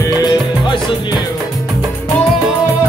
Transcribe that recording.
Ai, Sandrinho.